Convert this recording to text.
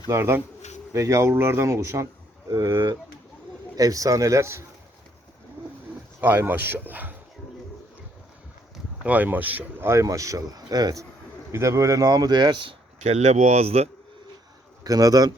Lardan ve yavrulardan oluşan efsaneler. Ay maşallah. Ay maşallah. Ay maşallah. Evet. Bir de böyle namı değer kelle boğazlı kınadan.